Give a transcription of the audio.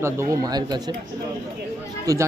দেবো মায়ের কাছে। তো।